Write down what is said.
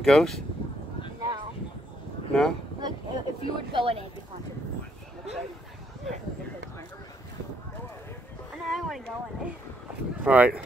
Ghost? No. No? Look, if you would go in it, it'd be haunted. I want to go in it. All right.